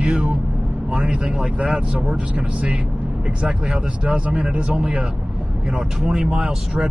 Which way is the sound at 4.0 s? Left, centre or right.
Right.